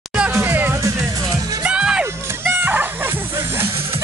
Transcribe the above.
No! No!